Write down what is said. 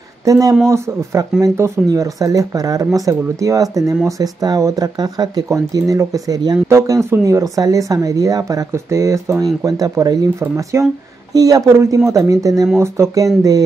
Tenemos fragmentos universales para armas evolutivas. Tenemos esta otra caja que contiene lo que serían tokens universales a medida para que ustedes tomen en cuenta por ahí la información. Y ya por último también tenemos token de